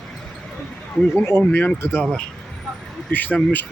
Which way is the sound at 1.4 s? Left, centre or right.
Left.